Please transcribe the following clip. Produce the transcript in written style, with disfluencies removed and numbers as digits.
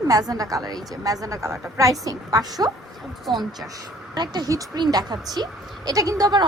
Magenta colour, এই যে magenta কালারটা, প্রাইসিং 550। আর একটা হিট প্রিন্ট দেখাচ্ছি, এটা কিন্তু আবার।